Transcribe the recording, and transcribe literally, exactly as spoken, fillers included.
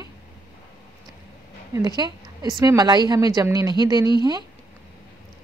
देखिए, इसमें मलाई हमें जमने नहीं देनी है।